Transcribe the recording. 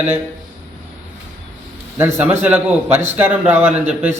దాని సమస్యలకు పరిష్కారం రావాలని చెప్పేసి.